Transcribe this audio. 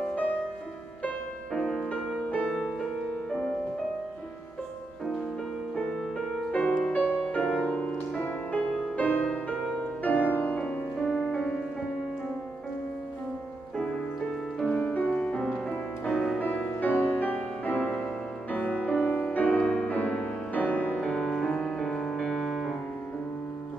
(no speech)